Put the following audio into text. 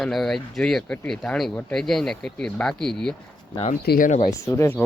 અને હવે જોઈએ કેટલી ધાણી વટાઈ જાય ને કેટલી બાકી રહે. ને આમથી છે ને ભાઈ સુરેશ.